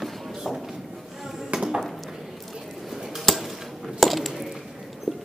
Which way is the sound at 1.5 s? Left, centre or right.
Centre.